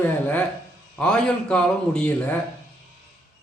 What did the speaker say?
வேலை, ஆயுள் காலம் முடியல.